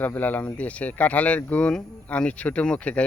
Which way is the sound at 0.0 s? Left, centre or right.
Left.